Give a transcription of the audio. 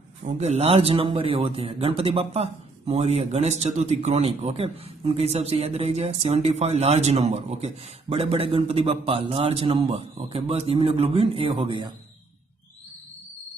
Okay, large number ये होते हैं। गणपति बाप्पा मौर्य, गणेश चतुर्थी क्रोनिक, ओके, उनके हिसाब से याद रह जाए 75 large number. Okay, बड़े बड़े Ganpati Bappa large number. Okay, बस इम्यूनोग्लोबुलिन ए हो गया।